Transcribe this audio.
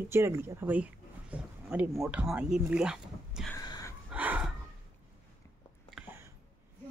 नीचे रख दिया था भाई रिमोट, हाँ ये मिल गया।